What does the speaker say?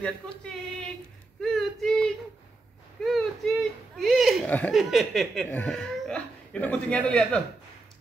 Lihat kucing, kucing, kucing. Itu kucingnya tuh, lihat tuh.